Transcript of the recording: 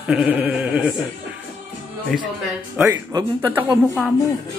No comment. Ay, huwag mong tatakpan mukha mo.